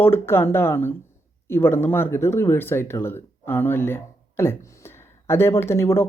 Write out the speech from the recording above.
കൊടുക്കാണ്ടാണ് ഇവിടെ നിന്ന് market reverse ആയിട്ടുള്ളത്, ആണോ അല്ലേ? അല്ലേ? അതേപോലെ തന്നെ ഇവിടെ.